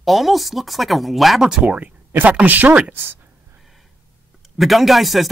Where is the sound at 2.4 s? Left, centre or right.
Right.